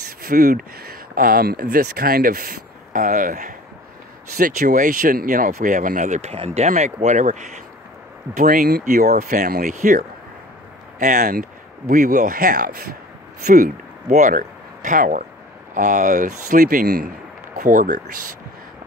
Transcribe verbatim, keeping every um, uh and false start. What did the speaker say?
Food, um, this kind of uh, situation, you know, if we have another pandemic, whatever, bring your family here. And we will have food, water, power, uh, sleeping quarters.